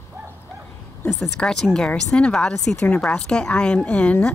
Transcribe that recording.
This is Gretchen Garrison of Odyssey Through Nebraska. I am in